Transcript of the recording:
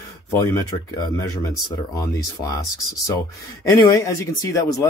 volumetric measurements that are on these flasks. So anyway, as you can see, that was less